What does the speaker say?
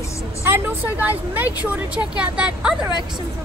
And also guys, make sure to check out that other X.